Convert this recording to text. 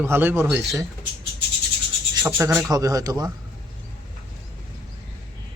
ভালোই বড় হয়েছে, সপ্তাহখানেক হবে হয়তোবা।